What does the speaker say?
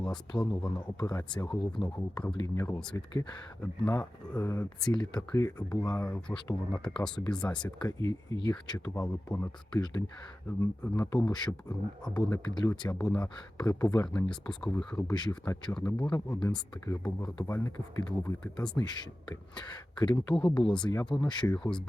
Спланована операція Головного управління розвідки. На ці літаки була влаштована така собі засідка, і їх чатували понад тиждень на тому, щоб або на підльоті, або при поверненні з пускових рубежів над Чорним морем один з таких бомбардувальників підловити та знищити. Крім того, було заявлено, що його